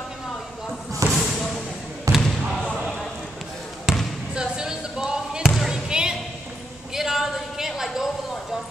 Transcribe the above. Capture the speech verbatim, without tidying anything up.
Him out, you block him out, you double him. So as soon as the ball hits her, you can't get out of the, you can't like go over the line. Josh.